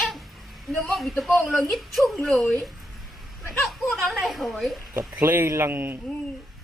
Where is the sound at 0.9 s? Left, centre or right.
Centre.